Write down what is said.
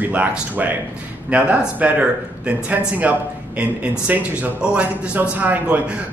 Relaxed way. Now that's better than tensing up and saying to yourself, oh, I think this note's high, and going,